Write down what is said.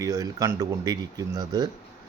വീഡിയോയിൽ കണ്ടുകൊണ്ടിരിക്കുന്നത്.